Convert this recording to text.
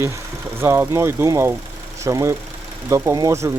Заодно й думав, що ми допоможемо.